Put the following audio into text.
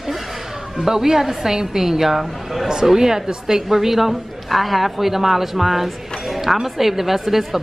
But we had the same thing, y'all. So we had the steak burrito. I halfway demolished mine. I'ma save the rest of this for